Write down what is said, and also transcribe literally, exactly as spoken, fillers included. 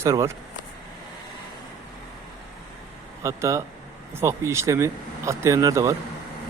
Var. Hatta ufak bir işlemi atlayanlar da var.